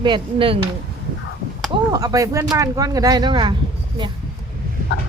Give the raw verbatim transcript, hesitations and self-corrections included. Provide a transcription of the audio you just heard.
เบ็ดหนึ่ง โอ้ เอาไปเพื่อนบ้านก้อนก็ได้เนาะค่ะ เนี่ย